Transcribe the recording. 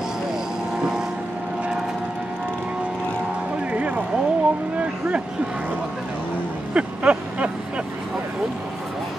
Oh, you hit a hole over there, Chris? What the hell?